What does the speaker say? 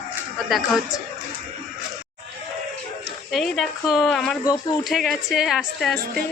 আবার দেখা হচ্ছে। এই দেখো আমার গপু উঠে গেছে আস্তে আস্তে।